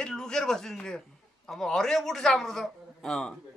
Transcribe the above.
लुकेर बसिदिन्थ्यो। अब हरियो बुट छ हाम्रो त।